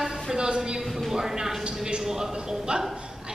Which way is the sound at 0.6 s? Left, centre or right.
Centre.